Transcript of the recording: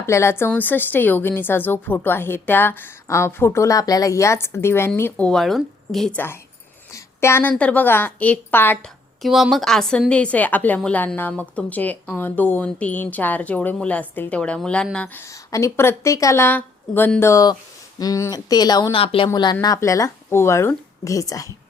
आपल्याला 64 योगिनीचा जो फोटो आहे त्या फोटोला आपल्याला याच दिव्यांनी ओवाळून घ्यायचा आहे. त्यानंतर बघा, एक पाट किंवा मग आसन द्यायचं आहे आपल्या मुलांना. मग तुमचे 2, 3, 4 जेवढे मुलं असतील तेवढ्या मुलांना आणि प्रत्येकाला गंध ते लावून आपल्या मुलांना आपल्याला ओवाळून घ्यायचं आहे.